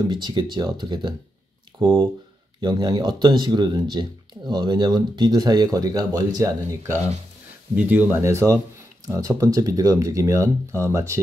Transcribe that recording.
미치겠죠. 어떻게든. 그 영향이 어떤 식으로든지 왜냐하면 비드 사이의 거리가 멀지 않으니까 medium 안에서 첫 번째 비드가 움직이면 마치.